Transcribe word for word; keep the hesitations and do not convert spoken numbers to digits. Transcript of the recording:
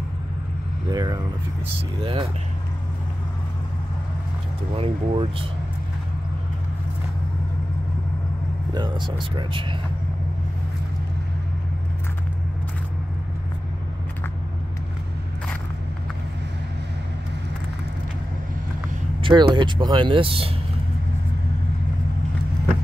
There, I don't know if you can see that. Check the running boards. No, that's not a scratch. Trailer hitch behind this.